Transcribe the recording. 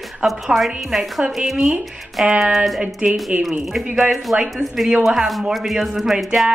A party nightclub Amy and a date Amy. If you guys like this video, we'll have more videos with my dad.